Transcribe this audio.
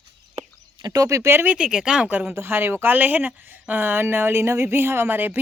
ટોપી પહેરવી હતી કે કામ કરવું તો હારે એવો કાલે હે ને અને ઓલી નવી ભીહા અમારે.